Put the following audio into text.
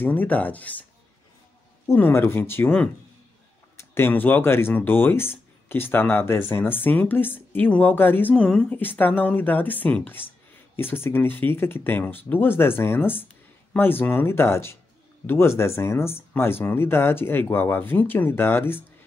Unidades. O número 21, temos o algarismo 2, que está na dezena simples, e o algarismo 1 está na unidade simples. Isso significa que temos duas dezenas mais uma unidade. Duas dezenas mais uma unidade é igual a 20 unidades.